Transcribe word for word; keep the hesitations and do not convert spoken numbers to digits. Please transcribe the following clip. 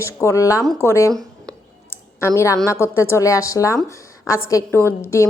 করলাম, করে আমি রান্না করতে চলে আসলাম। আজকে একটু ডিম।